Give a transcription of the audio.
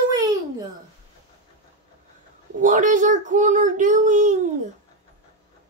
Doing? What is our corner doing?